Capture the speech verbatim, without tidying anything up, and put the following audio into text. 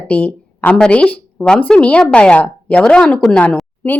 అంబరీష్, వంశీ మీ అబ్బాయా? ఎవరో అనుకున్నాను. నీ.